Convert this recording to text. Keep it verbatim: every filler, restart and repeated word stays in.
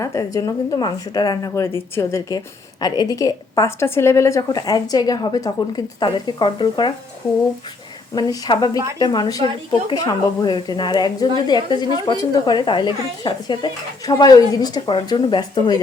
তার জন্য কিন্তু মাংসটা রান্না করে দিচ্ছি ওদেরকে। আর এদিকে পাঁচটা ছেলেবেলে যখন এক জায়গায় হবে তখন কিন্তু তাদেরকে কন্ট্রোল করা খুব মানে স্বাভাবিক একটা মানুষের পক্ষে সম্ভব হয়ে ওঠে না। আর একজন যদি একটা জিনিস পছন্দ করে তাহলে কিন্তু সাথে সাথে সবাই ওই জিনিসটা করার জন্য ব্যস্ত হয়ে যায়।